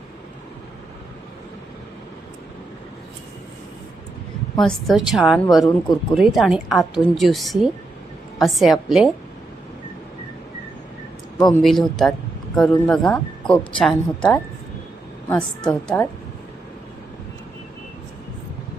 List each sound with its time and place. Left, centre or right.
4.5 s a woman's voice: centre
11.3 s speech: centre
11.6 s a woman's voice: centre